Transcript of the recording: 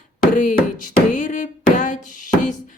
3, 4, 5, 6.